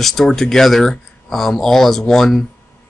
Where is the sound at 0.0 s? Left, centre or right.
Centre.